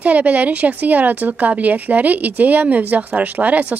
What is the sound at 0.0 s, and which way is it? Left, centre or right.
A woman's voice, right.